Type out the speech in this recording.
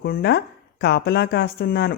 కాపలా కాస్తున్నాను.